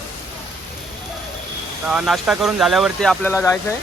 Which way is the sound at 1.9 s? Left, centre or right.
Centre.